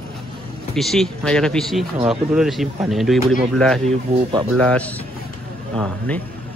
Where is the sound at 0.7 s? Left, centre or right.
Centre.